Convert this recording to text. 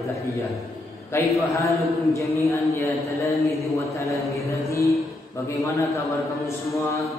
Tahiyyah. Kaifa halukum jami'an ya talamidhi wa talamidhati? Bagaimana kabar kamu semua?